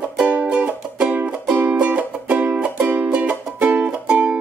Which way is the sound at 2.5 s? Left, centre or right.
Centre.